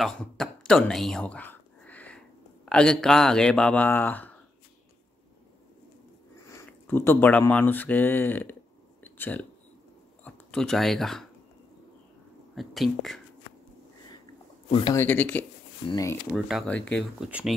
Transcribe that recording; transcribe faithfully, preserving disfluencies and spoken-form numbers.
हूँ तब तो नहीं होगा। आगे कहाँ आ गए बाबा, तू तो बड़ा मानुस रे। चल अब तो जाएगा I think. उल्टा करके देखिए, नहीं उल्टा करके कुछ नहीं।